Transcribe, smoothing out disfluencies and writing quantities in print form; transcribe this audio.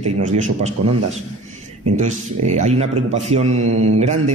Y nos dio sopas con ondas. Entonces, hay una preocupación grande.